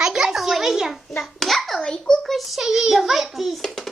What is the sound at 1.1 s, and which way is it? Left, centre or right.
Hands, centre.